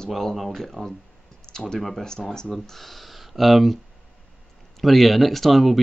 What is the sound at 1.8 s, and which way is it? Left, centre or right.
Speech, centre.